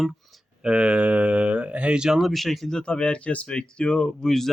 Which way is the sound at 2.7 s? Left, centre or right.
Left.